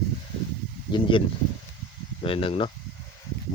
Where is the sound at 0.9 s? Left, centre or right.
Left.